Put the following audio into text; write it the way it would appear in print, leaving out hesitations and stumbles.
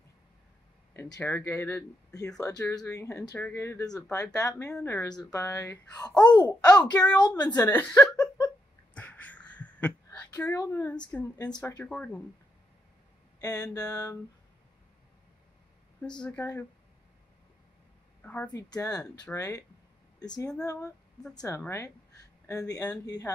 Interrogated. Heath Ledger is being interrogated. Is it by Batman or is it by... Oh, Gary Oldman's in it. Gary Oldman is Inspector Gordon. And, who's the guy who... Harvey Dent, right? Is he in that one? That's him, right? And in the end, he